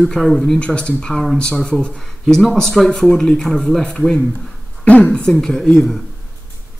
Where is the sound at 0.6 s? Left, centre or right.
Centre.